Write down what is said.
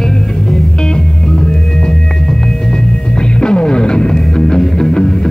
(no speech)